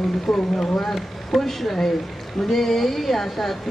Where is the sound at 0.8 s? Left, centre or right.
Centre.